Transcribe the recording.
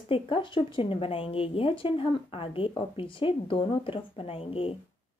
का शुभ चिन्ह बनाएंगे। यह चिन्ह हम आगे और पीछे दोनों तरफ बनाएंगे।